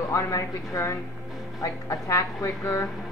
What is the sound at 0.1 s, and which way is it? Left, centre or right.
Speech, left.